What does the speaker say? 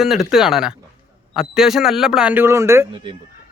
ഒന്ന് എടുത്ത് കാണാനാ. അത്യാവശ്യം നല്ല പ്ലാന്റുകളും ഉണ്ട്. 250.